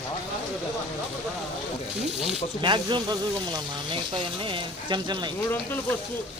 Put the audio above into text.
Maximum పసుపు కొమ్మలన్న, మిగతా అన్ని చిన్న చిన్నవి. 3 వంతులు పసుపు.